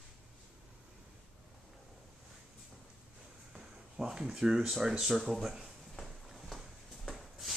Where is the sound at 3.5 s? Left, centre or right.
Centre.